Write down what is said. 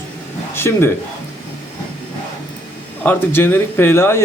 Şimdi artık generic PLA.